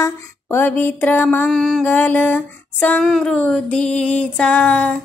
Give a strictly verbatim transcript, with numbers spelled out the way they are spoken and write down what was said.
पवित्र मंगल समृद्धीचा.